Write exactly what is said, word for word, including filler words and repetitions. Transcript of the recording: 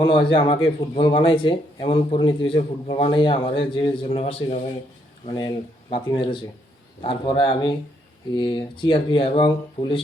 মনে হয় যে আমাকে ফুটবল বানাইছে, এমন পরিণতি হয়েছে, ফুটবল বানাইয়া আমার যে জন্য সেভাবে মানে লাথি মেরেছে। তারপরে আমি সিআরপি এবং পুলিশ।